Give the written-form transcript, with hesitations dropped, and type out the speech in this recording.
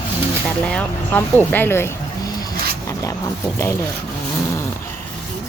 ตัดแล้วพร้อมปลูกได้เลย ตัดแล้วพร้อมปลูกได้เลย